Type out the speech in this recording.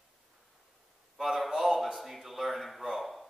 Father, all of us need to learn and grow.